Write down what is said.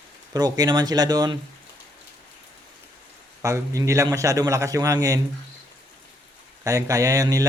Pero okay naman sila doon. Pag hindi lang masyado malakas yung hangin, kayang-kaya yan nila.